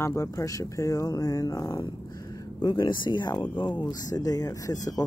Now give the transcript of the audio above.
Blood pressure pill, and we're gonna see how it goes today at physical.